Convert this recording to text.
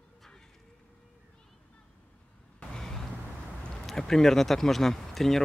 Примерно так можно тренировать.